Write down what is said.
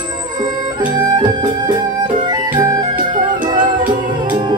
(no speech)